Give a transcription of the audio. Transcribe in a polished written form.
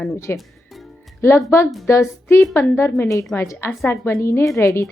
છે. લગભગ 10થી 15 મિનિટમાં જ આ શાક બનીને રેડી.